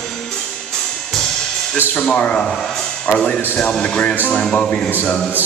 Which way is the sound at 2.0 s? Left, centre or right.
Left.